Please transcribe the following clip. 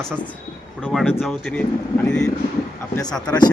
असाच पुढं वाढत जाऊ त्यांनी आणि आपल्या सातारा.